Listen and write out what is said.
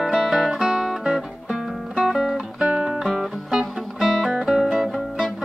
(no speech)